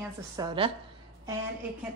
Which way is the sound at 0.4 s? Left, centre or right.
Centre.